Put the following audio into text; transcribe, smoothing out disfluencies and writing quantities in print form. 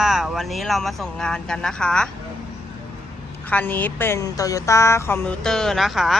วันนี้เรามาส่งงานกันนะคะ คันนี้เป็น Toyota Commuter นะคะ